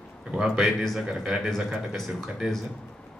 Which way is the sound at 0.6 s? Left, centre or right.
Centre.